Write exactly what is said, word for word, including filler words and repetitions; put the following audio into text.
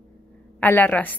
Al arrastrar.